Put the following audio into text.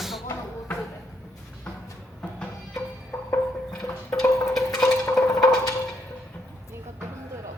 저거는 우즈벡. 이것도 흔들어.